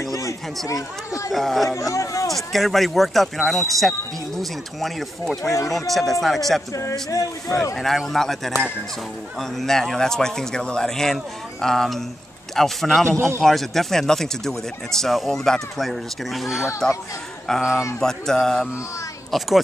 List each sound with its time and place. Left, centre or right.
1.3 s speech: centre
1.7 s speech: left
2.2 s speech: centre
6.7 s speech: left
7.7 s speech: centre
17.5 s speech: centre
19.3 s speech: centre